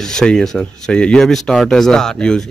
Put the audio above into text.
सही है सर, सही है। ये अभी स्टार्ट है यूज।